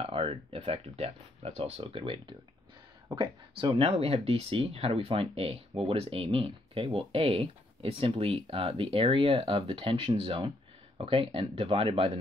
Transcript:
our effective depth. That's also a good way to do it. Okay, so now that we have DC, how do we find A? Well, what does A mean? Okay, well, A is simply the area of the tension zone, okay, and divided by the